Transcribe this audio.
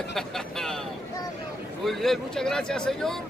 Muy bien, muchas gracias, señor.